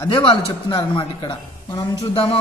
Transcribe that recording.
అదే వాళ్ళు చెప్తున్నారు అనమాట. ఇక్కడ మనం చూద్దామా.